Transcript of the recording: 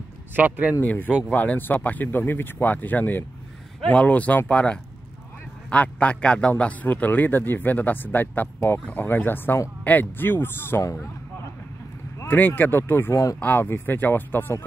Só treino mesmo, jogo valendo só a partir de 2024, em janeiro. Uma alusão para Atacadão das Frutas, líder de venda da cidade de Itapipoca. Organização Edilson. Clínica Dr. João Alves, em frente ao Hospital São